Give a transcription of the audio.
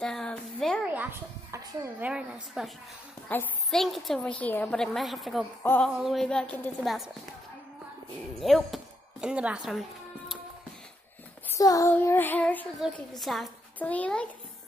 Actually a very nice brush. I think it's over here, but I might have to go all the way back into the bathroom. Nope, in the bathroom. So your hair should look exactly like